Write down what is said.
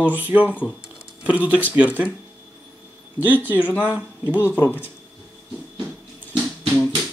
Съемку. Придут эксперты, дети и жена, и будут пробовать. Вот.